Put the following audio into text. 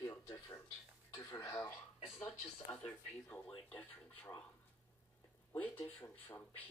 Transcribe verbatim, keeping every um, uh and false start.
Feel different. Different how? It's not just other people we're different from. We're different from people.